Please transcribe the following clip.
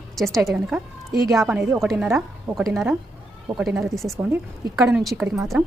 Chest అయితే కనుక ఈ గ్యాప్ అనేది 1.5 1.5 1.5 తీసేసుకోండి. ఇక్కడ నుంచి ఇక్కడికి మాత్రం.